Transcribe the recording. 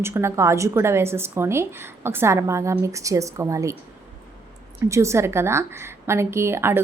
ఉంచుకున్న కాజు కూడా వేసేసుకొని ఒకసారి బాగా మిక్స్ చేసుకోవాలి. చూసారు కదా, మనకి.